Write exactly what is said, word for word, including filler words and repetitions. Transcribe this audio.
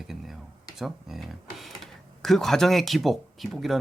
되겠네요. 그죠? 예. 그 과정의 기복, 기복이라는.